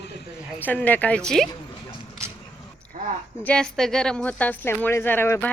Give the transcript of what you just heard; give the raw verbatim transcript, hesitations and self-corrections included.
संध्याकाळची. जास्त गरम होत असल्यामुळे जरा वेळ बाहेर.